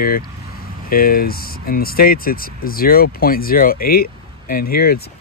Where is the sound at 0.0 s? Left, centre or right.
Left.